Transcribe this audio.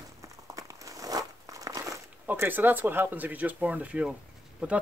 Okay, so that's what happens if you just burn the fuel. But that's